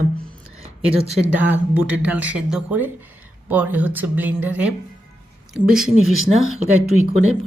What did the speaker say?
এটা হচ্ছে ডাল, বুটের ডাল সেদ্ধ করে পরে হচ্ছে ব্লেন্ডারে বেশি নিফিস না, হালকা একটু করে।